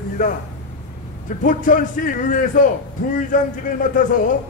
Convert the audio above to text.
입니다. 포천시 의회에서 부의장직을 맡아서.